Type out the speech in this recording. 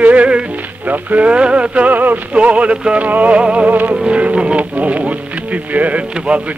Так это ж только раз, но пусть и меч в огне.